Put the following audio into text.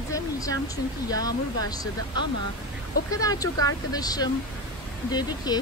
Gidemeyeceğim çünkü yağmur başladı ama o kadar çok arkadaşım dedi ki.